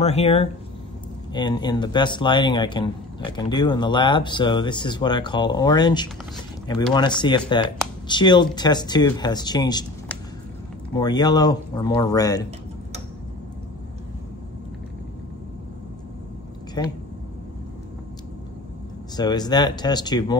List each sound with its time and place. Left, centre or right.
0.0 s speech: centre
16.8 s speech: centre
19.1 s speech: centre